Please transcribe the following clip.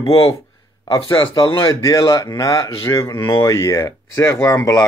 Любовь, а все остальное дело наживное. Всех вам благ.